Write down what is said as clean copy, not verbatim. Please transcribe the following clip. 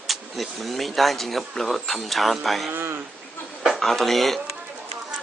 เน็ตมันไม่ได้จริงครับเราก็ทำช้าไป ตอนนี้